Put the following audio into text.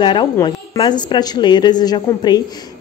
algum. Mas as prateleiras eu já comprei.